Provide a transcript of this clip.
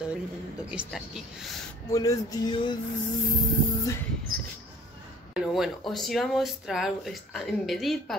Todo el mundo que está aquí. Buenos días. Bueno, os iba a mostrar, en vez de ir para